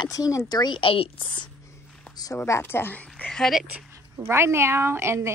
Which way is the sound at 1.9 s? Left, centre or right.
Centre.